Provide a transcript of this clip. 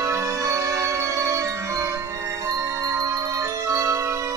(no speech)